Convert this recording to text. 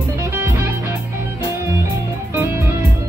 (no speech)